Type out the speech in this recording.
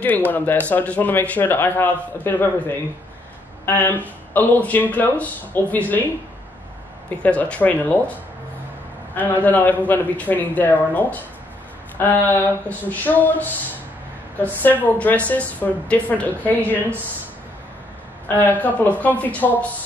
Doing when I'm there, so I just want to make sure that I have a bit of everything. A lot of gym clothes, obviously, because I train a lot, and I don't know if I'm going to be training there or not. Got some shorts, got several dresses for different occasions, a couple of comfy tops.